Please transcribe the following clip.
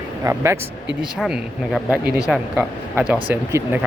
Black Edition นะครับ Black Edition ก็อาจจะออกเสียงผิดนะครับ